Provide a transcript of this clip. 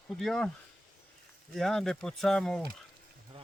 Підйом. І анде під саму.